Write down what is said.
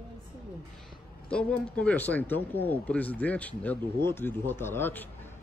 Então vamos conversar então com o presidente, né, do Rotary e do Rotaract,